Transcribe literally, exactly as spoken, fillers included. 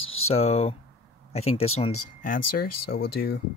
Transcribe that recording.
So I think this one's answer. So we'll do